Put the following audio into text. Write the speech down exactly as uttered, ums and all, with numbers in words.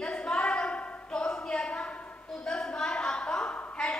दस बार अगर टॉस किया था तो दस बार आपका हेड।